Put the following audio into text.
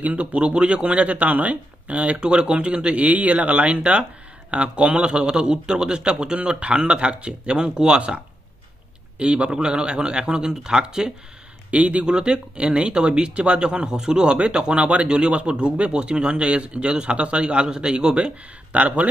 কিন্তু পুরোপুরি যে কমে যাচ্ছে তা নয়, একটু করে কমছে। কিন্তু এই এলাকা লাইনটা কমলা অর্থাৎ উত্তরপ্রদেশটা প্রচণ্ড ঠান্ডা থাকছে এবং কুয়াশা, এই ব্যাপারগুলো এখনও কিন্তু থাকছে। এই দিকগুলোতে নেই। তবে বৃষ্টিপাত যখন শুরু হবে তখন আবার জলীয় বাষ্প ঢুকবে, পশ্চিমী ঝঞ্ঝা যেহেতু 27 তারিখ আসবে সেটা এগোবে, তার ফলে।